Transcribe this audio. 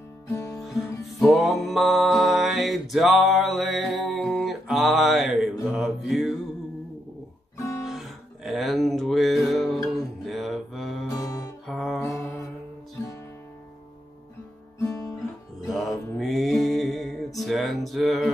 For my darling, I love you and will never part. Love me tender.